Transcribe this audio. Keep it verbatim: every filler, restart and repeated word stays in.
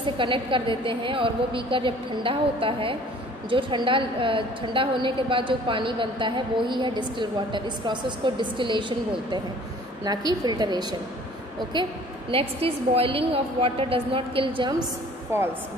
से कनेक्ट कर देते हैं और वो बीकर जब ठंडा होता है, जो ठंडा ठंडा होने के बाद जो पानी बनता है वो ही है डिस्टिल वाटर। इस प्रोसेस को डिस्टिलेशन बोलते हैं, ना कि filtration. Okay, next is boiling of water does not kill germs, false.